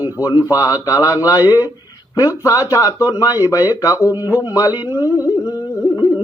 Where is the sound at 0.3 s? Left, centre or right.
Left.